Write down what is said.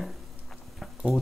O